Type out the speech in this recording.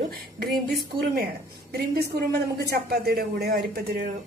Green peas കുറുമയാണ്. Green peas kurma നമുക്ക് ചപ്പാത്തിയുടെ കൂടെയോ അരിപ്പത്തിയുടെ